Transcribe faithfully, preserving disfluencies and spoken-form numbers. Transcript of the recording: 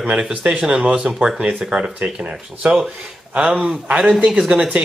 Manifestation, and most importantly, it's a card of taking action. So um, I don't think it's gonna take